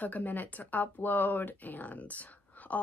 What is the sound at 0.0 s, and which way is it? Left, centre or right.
A woman's voice, left.